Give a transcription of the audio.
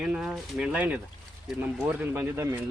Main line ಇದು. ಇದು ನಮ್ಮ ಬೋರ್ದಿಂದ ಬಂದಿದ್ದ ಮೇನ್.